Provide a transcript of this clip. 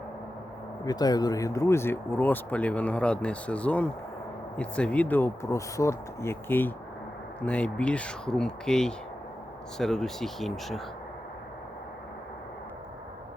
Вітаю, дорогі друзі! У розпалі виноградний сезон. І це відео про сорт, який найбільш хрумкий серед усіх інших.